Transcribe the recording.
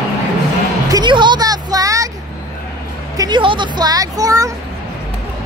Can you hold that flag? Can you hold the flag for him?